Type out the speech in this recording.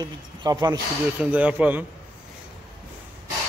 Kapanış videosunu da yapalım.